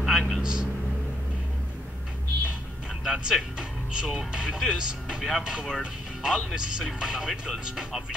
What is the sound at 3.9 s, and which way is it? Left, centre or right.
Speech, centre.